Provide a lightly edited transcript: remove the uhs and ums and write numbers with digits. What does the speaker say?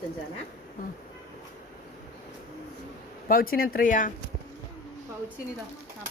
പൗച്ചിന് എത്രയാ? പൗച്ചിനിതാ.